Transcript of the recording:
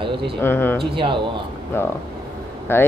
都之前GTR 啊嘛。哦，係。